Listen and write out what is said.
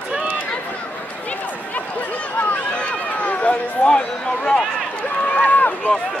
There's only one in your ruck. You lost it.